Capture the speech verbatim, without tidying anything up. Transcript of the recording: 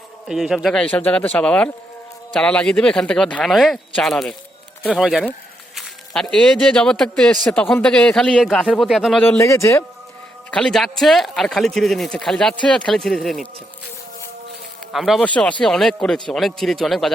এই এইসব জায়গা এইসব জায়গাতে সব আবার চারা লাগিয়ে দেবে, এখান থেকে আবার ধান হয়ে চাল হবে, এটা সবাই জানে। আর এ যে জবর থাকতে এসছে তখন থেকে এ খালি এই গাছের প্রতি এত নজর লেগেছে, খালি যাচ্ছে আর খালি ছিঁড়ে ছিঁড়ে নিচ্ছে, খালি যাচ্ছে আর খালি ছিঁড়ে ছিঁড়ে নিচ্ছে। আমরা অবশ্য অসে অনেক করেছি, অনেক ছিঁড়েছি, অনেক বাজার।